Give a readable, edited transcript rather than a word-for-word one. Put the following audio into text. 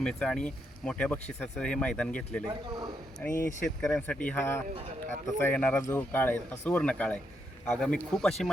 आणि मोठ्या बक्षिसाचं हे मैदान घेतलेलं आहे आणि शेतकऱ्यांसाठी हा आत्ताचा येणारा जो काळ आहे हा सुवर्ण काळ आहे. आगामी खूप अशी.